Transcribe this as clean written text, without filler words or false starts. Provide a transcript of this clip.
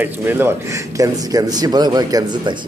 Şimdi elle bak. Kendisi kendisi bırak bırak kendisi taksın.